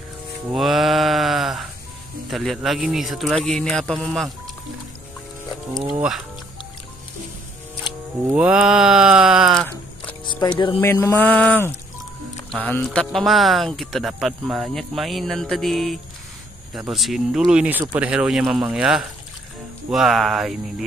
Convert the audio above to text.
Wah, kita lihat lagi nih, satu lagi ini apa Mamang? Wah. Wah, Spiderman Mamang. Mantap Mamang, kita dapat banyak mainan tadi. Kita bersihin dulu ini superhero-nya Mamang ya. Wah, ini dia.